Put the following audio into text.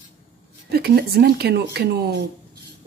زمان كانوا.